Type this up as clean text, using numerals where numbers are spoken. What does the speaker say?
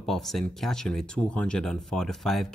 Of St. Catherine with 245.